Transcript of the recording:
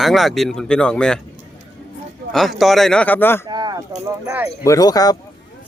หางลากดินคุณพี่น้องแม่ อ่ะต่อได้เนาะครับเนาะ จ้าต่อรองได้ เบอร์โทรครับ